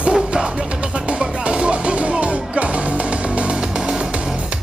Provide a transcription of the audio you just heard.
Kuka? Jos et osaa kumpakaan, sua kunkka.